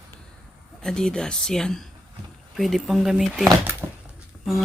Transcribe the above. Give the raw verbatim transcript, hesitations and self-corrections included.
Adidas, yan. Pwede pang gamitin. Mga